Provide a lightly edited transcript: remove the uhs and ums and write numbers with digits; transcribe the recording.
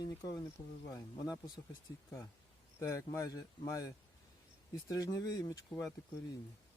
Ніколи не поливаємо, вона посухостійка, так як майже має і стрижневі, і мічкувате коріння.